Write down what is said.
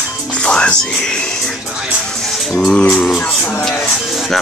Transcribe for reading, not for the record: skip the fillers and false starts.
Fuzzy. Ooh.